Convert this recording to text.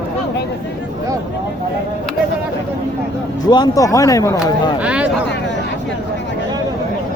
জোয়ান তো হয় নাই মনে হয় ভাই।